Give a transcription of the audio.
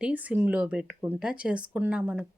సిమ్లో పెట్టుకుంటా చేసుకున్నామనుకో.